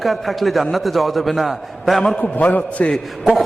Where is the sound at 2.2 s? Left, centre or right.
Left.